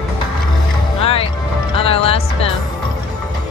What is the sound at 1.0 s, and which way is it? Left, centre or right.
Music, centre.